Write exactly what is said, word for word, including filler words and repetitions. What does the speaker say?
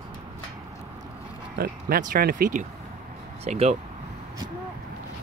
Look, Matt's trying to feed you. Say go. No.